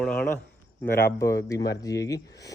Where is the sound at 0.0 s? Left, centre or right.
Centre.